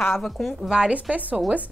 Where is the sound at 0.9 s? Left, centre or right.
Right.